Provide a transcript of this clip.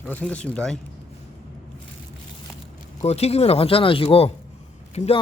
이렇게 생겼습니다. 그 튀김이나 반찬하시고 김장.